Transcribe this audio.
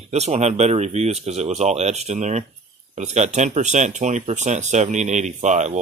This one had better reviews because it was all etched in there. But it's got 10%, 20%, 70, and 85. Well,